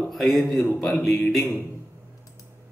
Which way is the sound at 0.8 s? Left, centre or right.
Centre.